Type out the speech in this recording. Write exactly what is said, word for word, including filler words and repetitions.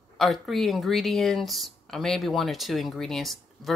Or three ingredients, or maybe one or two ingredients.